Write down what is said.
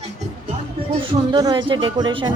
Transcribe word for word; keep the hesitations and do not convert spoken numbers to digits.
খুব সুন্দর হয়েছে ডেকোরেশন।